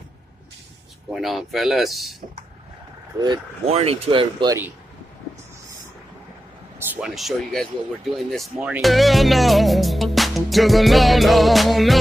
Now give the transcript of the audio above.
What's going on, fellas? Good morning to everybody. Just want to show you guys what we're doing this morning. No, to the no, no, no.